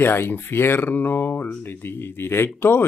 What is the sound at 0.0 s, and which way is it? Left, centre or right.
Speech, left.